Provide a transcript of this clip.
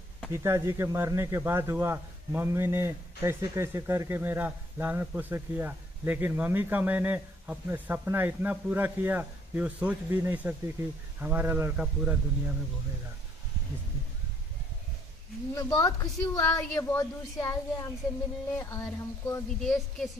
पिताजी के मरने के बाद हुआ। मम्मी ने कैसे कैसे करके मेरा लालन पोषण किया, लेकिन मम्मी का मैंने अपने सपना इतना पूरा किया कि वो सोच भी नहीं सकती कि हमारा लड़का पूरा दुनिया में घूमेगा। बहुत खुशी हुआ, ये बहुत दूर से आए हुए हमसे मिलने और हमको विदेश के।